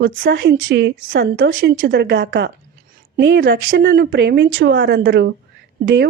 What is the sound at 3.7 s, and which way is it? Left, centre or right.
Speech, right.